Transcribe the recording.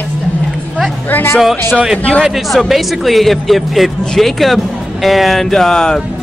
What? So if you had to, so basically, if Jacob and